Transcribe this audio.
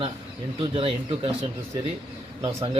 ಎಂಟು ಜನ, ಎಂಟು ಕಾನ್ಸ್ಟಿಟ್ಯೂನ್ಸಿ ಸೇರಿ ನಾವು ಸಂಘ.